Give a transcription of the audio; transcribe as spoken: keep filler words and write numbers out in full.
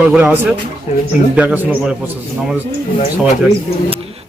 করে আসে, দেখাশোনা করে প্রশাসন, আমাদের সবাই দেখে।